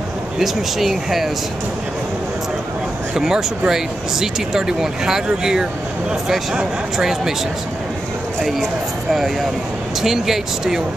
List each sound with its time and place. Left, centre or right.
0.4 s speech: centre
3.2 s speech: centre
8.4 s speech: centre
10.0 s speech: centre